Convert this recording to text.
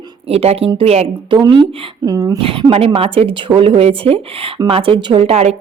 এটা কিন্তু একদমই মানে মাছের ঝোল হয়েছে। মাছের ঝোলটা আরেক।